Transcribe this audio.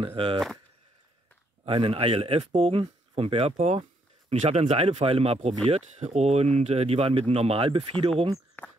Einen ILF-Bogen vom Bearpaw. Und ich habe dann seine Pfeile mal probiert und die waren mit Normalbefiederung.